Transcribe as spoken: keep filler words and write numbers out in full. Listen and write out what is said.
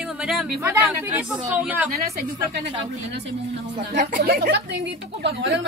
Madam, Madam, pwede po ko ma. Nala sa before ka nag-upload, nala sa imong nahuna. Ugat na yung dito ko ba? Walang.